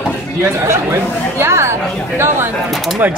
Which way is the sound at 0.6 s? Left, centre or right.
Right.